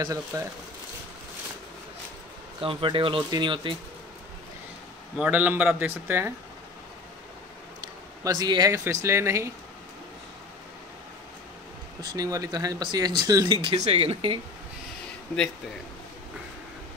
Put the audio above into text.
कैसा लगता है, कंफर्टेबल होती नहीं होती। मॉडल नंबर आप देख सकते हैं। बस ये है कि फिसले नहीं, कुशनिंग वाली तो है, बस ये जल्दी घिसेगी नहीं, देखते हैं।